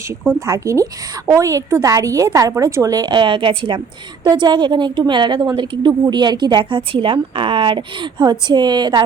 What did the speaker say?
বেশিক্ষণ থাকিনি, ওই একটু দাঁড়িয়ে তারপরে চলে গেছিলাম। তো যাই হোক, এখানে একটু মেলাটা তোমাদেরকে একটু ঘুরিয়ে আর কি দেখাচ্ছিলাম। আর হচ্ছে।